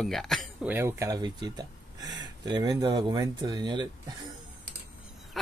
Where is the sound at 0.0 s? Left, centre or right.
Centre.